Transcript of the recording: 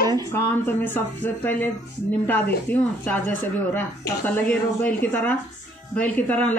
काम तो मैं सबसे पहले निपटा देती हूँ, चाहे जैसे भी हो रहा, तब तक लगे रहो बैल की तरह, बैल की तरह।